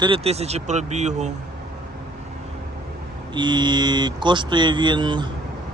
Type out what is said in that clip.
4 тисячі пробігу. І коштує він.